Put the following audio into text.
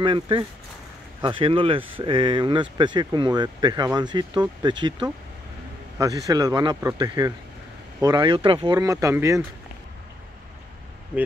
Haciéndoles una especie como de tejabancito, techito, así se les van a proteger. Ahora hay otra forma también.